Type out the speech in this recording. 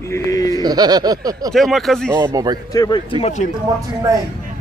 Te my cousins. Oh, my break. Te break, too much. Te motu nei.